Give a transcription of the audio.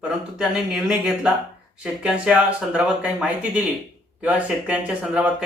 परंतु त्यांनी निर्णय घेतला, शेतकऱ्यांच्या संदर्भात काही माहिती दिली किंवा शेतकऱ्यांच्या संदर्भात.